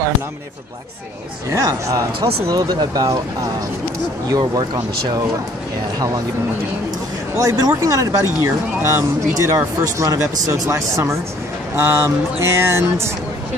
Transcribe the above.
Are nominated for Black Sails. Yeah. Tell us a little bit about your work on the show and how long you've been working on it. Well, I've been working on it about a year. We did our first run of episodes last summer, and